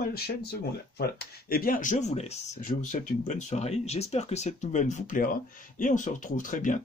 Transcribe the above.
Ma chaîne secondaire. Voilà. Eh bien, je vous laisse. Je vous souhaite une bonne soirée. J'espère que cette nouvelle vous plaira. Et on se retrouve très bientôt.